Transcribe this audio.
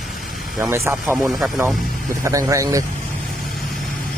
ยังไม่ทราบข้อมูลนะครับพี่น้องมีแต่คันแรงๆเลย